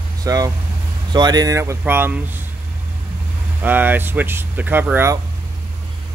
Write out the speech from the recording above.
So I didn't end up with problems. I switched the cover out.